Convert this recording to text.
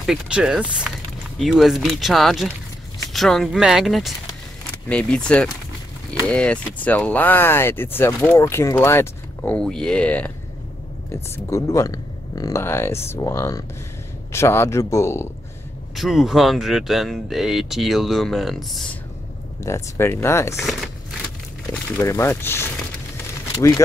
Pictures, USB charger, strong magnet. Maybe it's a, yes, it's a light, it's a working light. Oh yeah, it's a good one, nice one, chargeable, 280 lumens. That's very nice. Thank you very much. We got